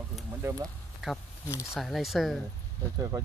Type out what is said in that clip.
เหมือนเดิมนะ ครับมีสาย riser riser ก็